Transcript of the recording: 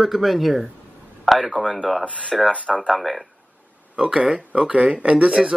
Recommend here? I recommend Surunashi Tantanmen. Okay. And this is